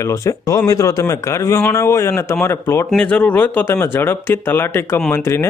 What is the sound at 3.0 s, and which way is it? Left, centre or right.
A man's voice, centre.